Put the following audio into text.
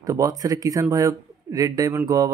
तो बहुत सारे किसान भाइयों red diamond guava.